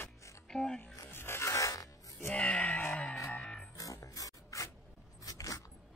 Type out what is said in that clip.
Come on. Yeah.